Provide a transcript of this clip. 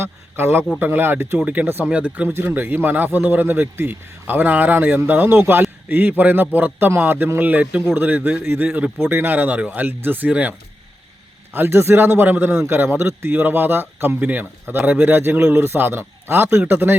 കള്ളക്കൂട്ടങ്ങളെ അടിച്ചോടിക്കേണ്ട സമയം അതിക്രമിച്ചിട്ടുണ്ട്. ഈ മനാഫ് എന്ന് പറയുന്ന വ്യക്തി അവൻ ആരാണ്, എന്താണെന്ന് നോക്കുക. ഈ പറയുന്ന പുറത്തെ മാധ്യമങ്ങളിൽ ഏറ്റവും കൂടുതൽ ഇത് റിപ്പോർട്ട് ചെയ്യുന്ന ആരാന്നറിയോ? അൽ ജസീറയാണ്. അൽ ജസീറ എന്ന് പറയുമ്പോൾ തന്നെ നിങ്ങൾക്കറിയാം, അതൊരു തീവ്രവാദ കമ്പനിയാണ്. അത് അറേബ്യ രാജ്യങ്ങളിലുള്ളൊരു സാധനം. ആ തീട്ടത്തിനെ